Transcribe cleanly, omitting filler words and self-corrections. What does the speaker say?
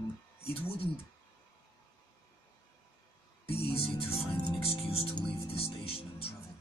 It wouldn't be easy to find an excuse to leave the station and travel.